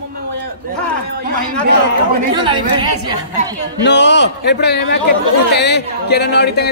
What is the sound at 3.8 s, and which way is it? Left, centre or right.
A man's voice, left.